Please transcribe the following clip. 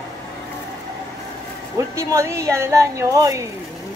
Último día del año hoy.